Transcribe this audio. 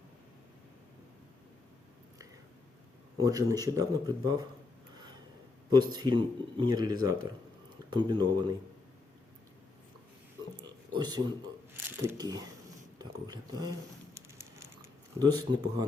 Отже, нещодавно придбав постфільм мінералізатор комбінований. Ось він такий. Так виглядає. Досить непогано.